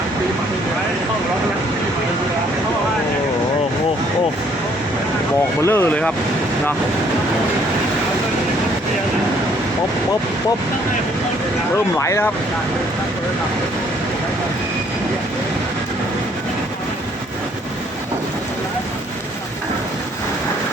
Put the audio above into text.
โอ้โหโอ้ บอกเบลเลอร์เลยครับนะ ป๊บป๊บป๊บ เริ่มไหลแล้วครับ